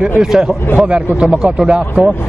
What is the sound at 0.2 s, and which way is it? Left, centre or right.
Speech, centre.